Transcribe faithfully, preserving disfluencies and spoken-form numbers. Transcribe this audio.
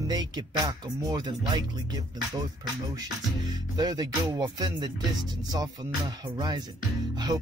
They get back, I'll more than likely give them both promotions. There they go off in the distance, off on the horizon. I hope.